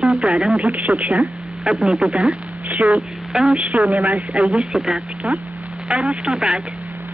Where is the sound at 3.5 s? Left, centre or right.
Right.